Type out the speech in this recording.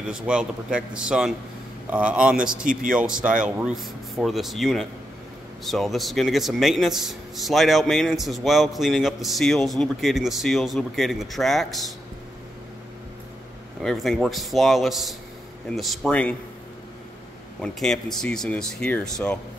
As well to protect the sun on this TPO style roof for this unit. So this is going to get some maintenance, slide out maintenance as well, cleaning up the seals, lubricating the seals, lubricating the tracks. Everything works flawless in the spring when camping season is here. So.